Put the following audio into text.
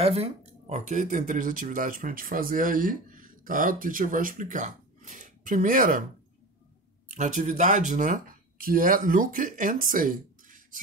Ok? Tem três atividades para a gente fazer aí, tá? O teacher vai explicar. Primeira atividade, né? Que é look and say.